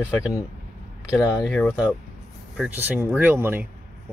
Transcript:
If I can get out of here without purchasing real money.